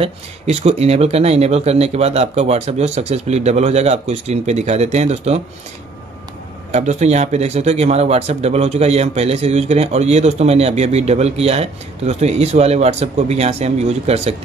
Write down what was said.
इसको इनेबल करना है। इनेबल करने के बाद आपका व्हाट्सएप जो सक्सेसफुली डबल हो जाएगा। आपको स्क्रीन पे दिखा देते हैं दोस्तों। अब दोस्तों यहाँ पे देख सकते हो कि हमारा व्हाट्सएप डबल हो चुका है, ये हम पहले से यूज करें और ये दोस्तों मैंने अभी अभी डबल किया है। तो दोस्तों इस वाले व्हाट्सएप को भी यहाँ से हम यूज कर सकते हैं।